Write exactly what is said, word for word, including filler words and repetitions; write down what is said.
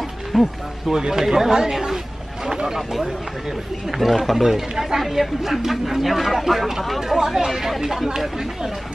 ជួយគេទៅ Avocado.